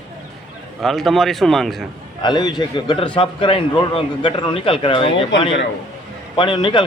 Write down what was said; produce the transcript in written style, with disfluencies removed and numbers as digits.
હાલ તમારી શું માંગ છે? હાલ એવી છે કે ગટર સાફ કરાવીને રોડ ગટરનો નિકાલ કરાવે કે પાણીનો નિકાલ.